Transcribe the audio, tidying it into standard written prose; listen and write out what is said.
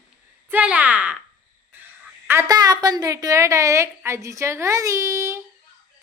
चला, आता आपण भेटूया डायरेक्ट आजीच्या घरी.